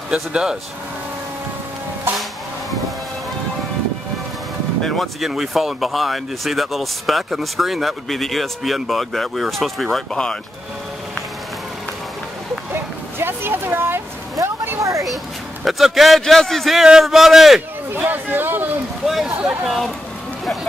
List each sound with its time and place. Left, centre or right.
0.1 s speech: centre
4.8 s speech: centre
12.7 s a sound: right
14.4 s vehicle: right
14.8 s speech: right
15.6 s speech: centre
17.9 s speech: right
19.0 s speech: centre